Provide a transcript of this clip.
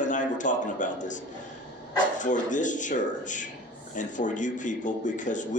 And I were talking about this. For this church and for you people, because we